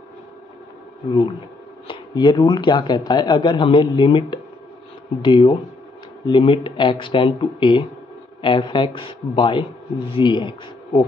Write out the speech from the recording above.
Rule. ये rule क्या कहता है, अगर हमें लिमिट दियो, limit x tend to a f x by g x।